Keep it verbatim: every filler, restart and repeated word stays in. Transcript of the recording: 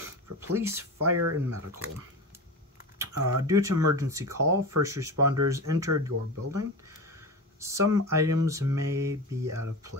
For police, fire, and medical. Uh, due to emergency call, first responders entered your building. Some items may be out of place.